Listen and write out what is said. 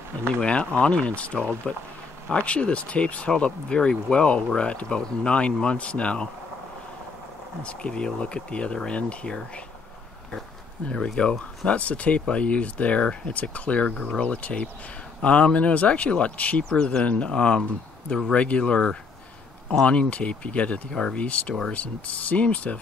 A new awning installed, but actually this tape's held up very well. We're at about 9 months now. Let's give you a look at the other end here. There we go. That's the tape I used there. It's a clear Gorilla Tape. And it was actually a lot cheaper than the regular awning tape you get at the RV stores, and it seems to have